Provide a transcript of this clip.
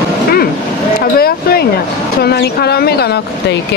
うん、食べやすいね。そんなに辛みがなくていけ。